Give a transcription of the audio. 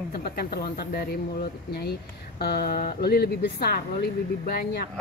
Sempat kan terlontar dari mulut Nyai, Lolly lebih besar, Lolly lebih banyak.